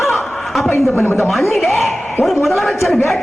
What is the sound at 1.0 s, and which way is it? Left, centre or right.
Speech, left.